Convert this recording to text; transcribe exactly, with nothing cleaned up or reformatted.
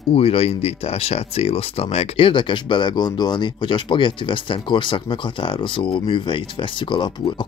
újraindítását célozta meg. Érdekes belegondolni, hogy a spagetti western korszak meghatározó műveit vesszük alapul.